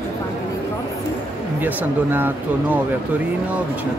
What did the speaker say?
In via San Donato 9 a Torino, vicino a